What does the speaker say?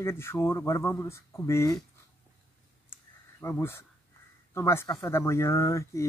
Chega de choro, agora vamos comer. Vamos tomar esse café da manhã, que